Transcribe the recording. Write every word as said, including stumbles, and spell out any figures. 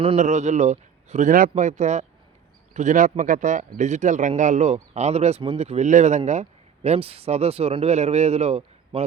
రానున్న రోజుల్లో సృజనాత్మకత సృజనాత్మకత డిజిటల్ రంగాల్లో ఆంధ్రప్రదేశ్ ముందుకు వెళ్ళే విధంగా వెమ్స్ సదస్సు రెండు వేల ఇరవై ఐదులో మన.